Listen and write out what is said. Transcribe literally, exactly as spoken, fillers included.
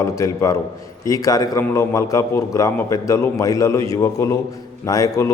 తెలిపారు. ఈ కార్యక్రమంలో మల్కాపూర్ గ్రామ పెద్దలు, మహిళలు, యువకులు, నాయకులు.